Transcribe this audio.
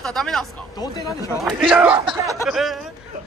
ダメなんすか？童貞なんでしょ。